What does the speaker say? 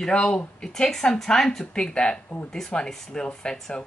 You know, it takes some time to pick that. Oh, this one is a little fatso.